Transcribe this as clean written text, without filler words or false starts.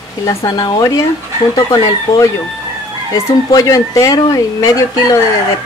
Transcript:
Y la zanahoria junto con el pollo. Es un pollo entero y medio kilo de